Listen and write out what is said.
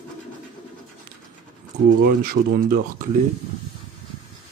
Couronne, chaudron d'or, clé.